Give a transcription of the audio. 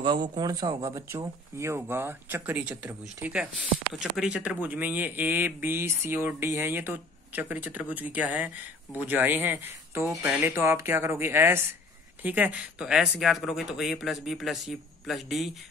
होगा वो कौन सा होगा बच्चों, ये होगा चक्रीय चतुर्भुज। ठीक है, तो चक्रीय चतुर्भुज में ये A B C और डी है, ये तो चक्रीय चतुर्भुज की क्या है, भुजाएं हैं। तो पहले तो आप क्या करोगे, एस, ठीक है, तो एस ज्ञात करोगे तो A plus B plus C plus D